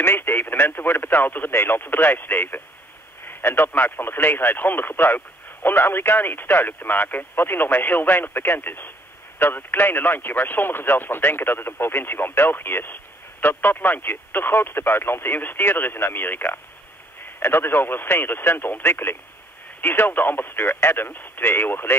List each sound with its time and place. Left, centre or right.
0.0 s speech: left